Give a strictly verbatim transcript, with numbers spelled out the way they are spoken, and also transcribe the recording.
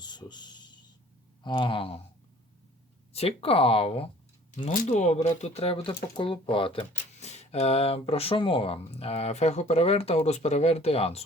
Ага. Цікаво. Ну добре, тут треба буде поколупати. Е, про що мова? Е, Феху переверта, Урус переверти, Ансус.